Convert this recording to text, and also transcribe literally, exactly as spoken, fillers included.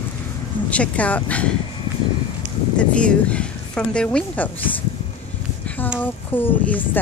And check out the view from their windows. How cool is that?